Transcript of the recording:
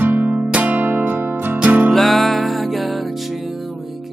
I got a chill.